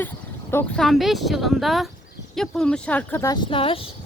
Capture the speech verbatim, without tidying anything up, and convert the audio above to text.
doksan beş yılında yapılmış arkadaşlar.